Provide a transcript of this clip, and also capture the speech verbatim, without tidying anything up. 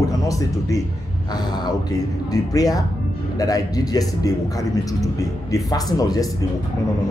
We cannot say today, ah, okay, the prayer that I did yesterday will carry me through today. The fasting of yesterday will, no, no, no, no.